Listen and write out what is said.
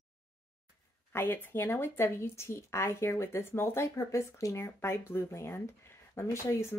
Hi, it's Hannah with WTI here with this multi-purpose cleaner by Blueland. Let me show you some